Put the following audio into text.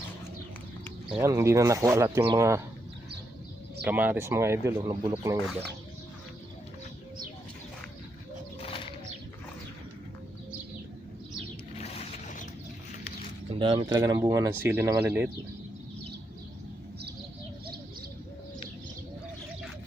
Ayan, hindi na nakuha lahat yung mga kamatis mga idol, oh, nabulok ng iba. Ang dami talaga ng bunga ng sili na maliliit.